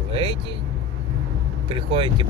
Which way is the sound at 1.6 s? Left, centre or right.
Right.